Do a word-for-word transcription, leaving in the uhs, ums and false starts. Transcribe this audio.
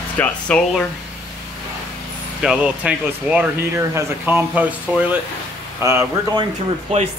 It's got solar, it's got a little tankless water heater, has a compost toilet. Uh, we're going to replace